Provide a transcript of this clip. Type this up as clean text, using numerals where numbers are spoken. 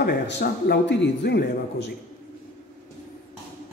Traversa la utilizzo in leva così.